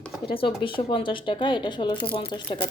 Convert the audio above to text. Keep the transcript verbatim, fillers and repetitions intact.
এটা চব্বিশশো পঞ্চাশ টাকা, এটা ষোলোশো পঞ্চাশ টাকা।